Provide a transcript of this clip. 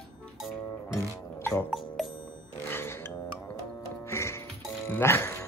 うん、そう。